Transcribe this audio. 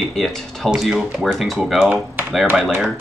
It tells you where things will go layer by layer.